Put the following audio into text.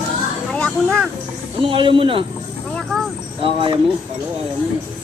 Kaya ko na. Anong ayaw mo na? Kaya ko. Ah, kaya mo? Kala ko ayaw mo na.